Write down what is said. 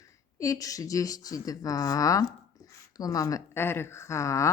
I 32. Tu mamy RH.